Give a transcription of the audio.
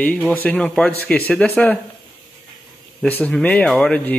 E vocês não podem esquecer dessas meia hora de